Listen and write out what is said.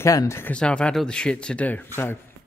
Weekend, because I've had other shit to do. So.